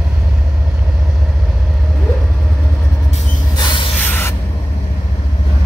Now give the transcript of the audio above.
(no speech)